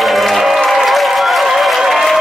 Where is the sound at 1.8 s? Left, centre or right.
Centre.